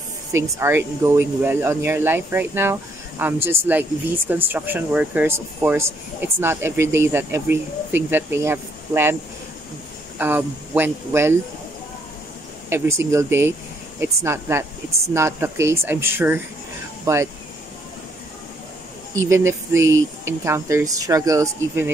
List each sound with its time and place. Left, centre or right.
0.3 s speech: centre
10.1 s speech: centre
12.6 s speech: centre
19.1 s speech: centre
19.8 s speech: right
20.2 s speech: centre